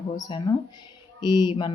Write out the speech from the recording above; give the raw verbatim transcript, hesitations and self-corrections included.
పోసాను. ఈ మన.